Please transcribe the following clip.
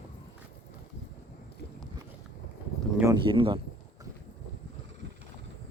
ต้องโยนหินก่อน